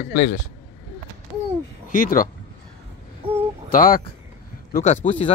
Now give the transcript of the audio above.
Plezeš. Hitro. Tak. Lukas, pusti.